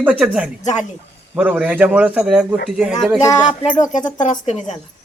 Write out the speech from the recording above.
बचत झाली. झाली. बरोबर आहे. ह्याच्यामुळे सगळ्या गोष्टीची ह्याच्यापेक्षा आपल्या डोक्याचा त्रास कमी झाला.